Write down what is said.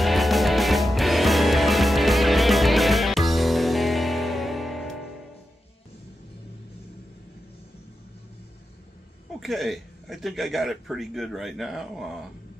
Okay, I think I got it pretty good right now.